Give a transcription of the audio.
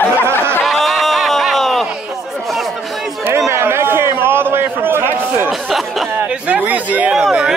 Oh. Hey man, that came all the way from Texas. Louisiana, man.